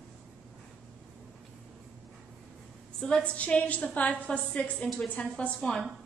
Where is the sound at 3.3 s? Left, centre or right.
Centre.